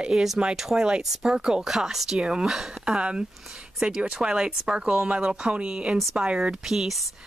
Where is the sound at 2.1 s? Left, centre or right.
Right.